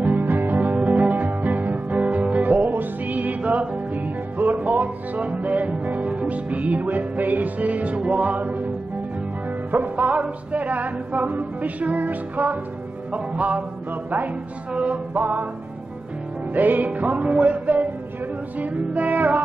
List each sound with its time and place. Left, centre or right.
0.0 s music: right
15.1 s music: right
16.5 s music: right